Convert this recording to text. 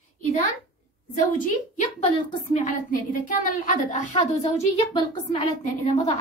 إذا زوجي يقبل القسمة على 2، إذا كان العدد آحاده زوجي يقبل القسمة على 2. إذا بضع.